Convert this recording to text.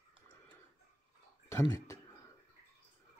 Damn it.